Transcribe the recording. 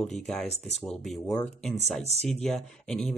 You guys this will be work inside Cydia, and even.